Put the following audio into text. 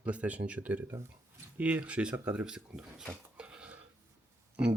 PlayStation 4, так? І 60 кадрів в секунду. Все.